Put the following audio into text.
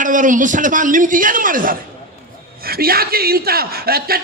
ಮಾಡುವರು ಮುಸಲ್ಮಾನ್ ನಿಮ್ಗೆ ಏನು ಮಾಡಿದ್ದಾರೆ? ಯಾಕೆ ಇಂಥ?